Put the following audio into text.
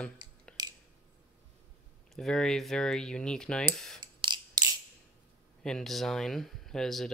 Very, very unique knife in design, as it